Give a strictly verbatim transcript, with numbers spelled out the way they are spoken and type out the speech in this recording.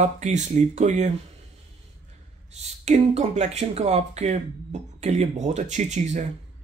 आपकी स्लीप को, ये स्किन कॉम्प्लेक्शन को आपके के लिए बहुत अच्छी चीज़ है।